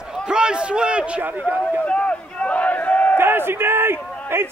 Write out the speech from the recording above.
Price switch! Got it, got it, got it, got it. Designate! It's